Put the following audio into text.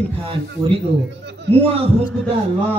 Khan orino. Muwa hungkuda lo.